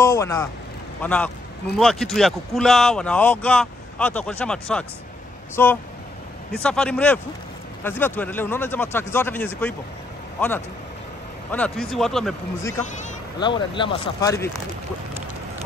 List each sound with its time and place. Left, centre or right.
0.0 s speech: centre
11.5 s speech: centre
12.8 s speech: left